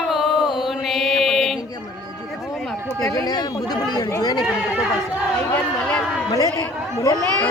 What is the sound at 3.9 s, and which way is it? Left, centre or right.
Speech, left.